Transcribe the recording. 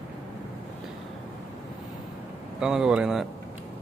എന്നൊക്കെ പറയുന്നത്.